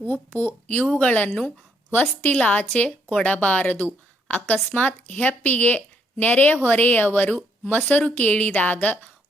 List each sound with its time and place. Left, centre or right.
0.1 s a woman's voice: left